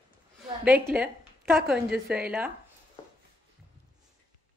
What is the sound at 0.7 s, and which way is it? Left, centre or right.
A woman's voice, centre.